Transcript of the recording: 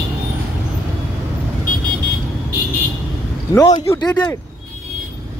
No, you did it.